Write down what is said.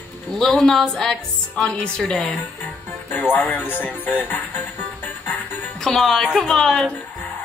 Lil Nas X on Easter Day. Maybe why we have the same fit? Come on, come on.